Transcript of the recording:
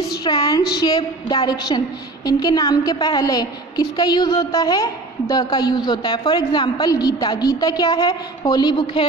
Strength, shape, direction, इनके नाम के पहले किसका यूज़ होता है? द का यूज़ होता है। फॉर एग्जाम्पल गीता, गीता क्या है? होली बुक है।